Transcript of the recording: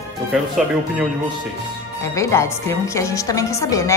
Eu quero saber a opinião de vocês. É verdade, escrevam que a gente também quer saber, né?